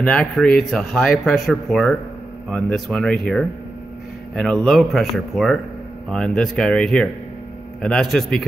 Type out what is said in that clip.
And that creates a high pressure port on this one right here and a low pressure port on this guy right here. And that's just because